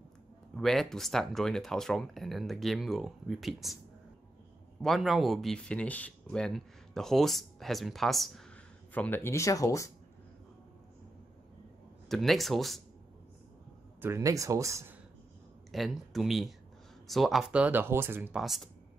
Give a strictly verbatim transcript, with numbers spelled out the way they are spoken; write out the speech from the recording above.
where to start drawing the tiles from, and then the game will repeat. One round will be finished when the hose has been passed from the initial hose to the next hose, to the next hose, and to me. So after the hose has been passed,